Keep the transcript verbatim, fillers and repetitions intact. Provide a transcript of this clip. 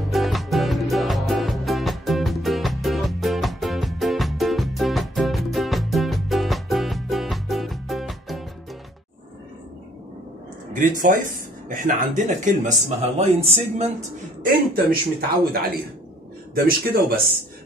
Grade خمسة، إحنا عندنا كلمة اسمها line segment انت مش متعود عليها. ده مش كده وبس.